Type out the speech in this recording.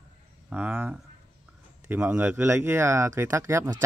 Đó. Thì mọi người cứ lấy cái cây tắc ghép.